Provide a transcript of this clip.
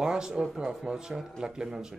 Last opera of Mozart, La Clemenza.